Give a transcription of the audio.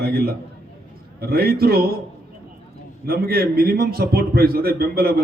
ಆಗಿಲ್ಲ. ರೈತರು ನಮಗೆ minimum support price, ಅದೇ ಬೆಂಬಲ.